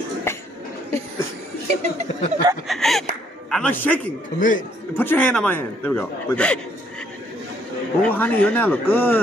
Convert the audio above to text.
I'm like shaking. Commit. Put your hand on my hand. There we go. Like that. Oh, honey, your nail look good.